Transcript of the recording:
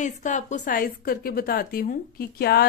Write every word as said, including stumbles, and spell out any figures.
इसका आपको साइज करके बताती हूँ कि क्या।